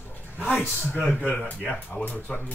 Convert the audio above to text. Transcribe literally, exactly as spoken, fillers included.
Nice. Good, good. Yeah, I wasn't expecting.